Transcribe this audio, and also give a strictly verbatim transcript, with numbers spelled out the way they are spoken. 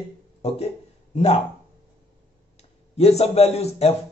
Okay, now ये सब values F.